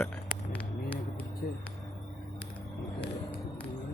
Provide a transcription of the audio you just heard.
മീനൊക്കെ പിടിച്ച്.